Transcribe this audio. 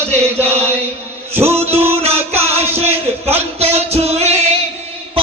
যে যায়। সুদূর আকাশের প্রান্ত ছুঁয়ে।